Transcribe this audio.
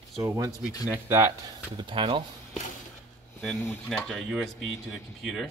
So once we connect that to the panel, then we connect our USB to the computer.